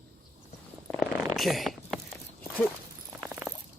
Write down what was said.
오케이. 히트.